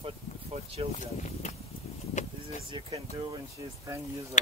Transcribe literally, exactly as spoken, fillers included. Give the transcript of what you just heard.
For, for children. This is you can do when she is ten years old.